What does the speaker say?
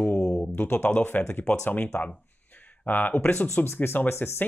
do total da oferta que pode ser aumentado. O preço de subscrição vai ser R$